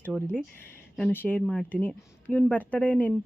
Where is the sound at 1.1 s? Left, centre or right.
Left.